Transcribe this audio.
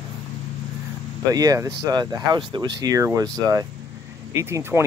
But yeah, this the house that was here was 1820.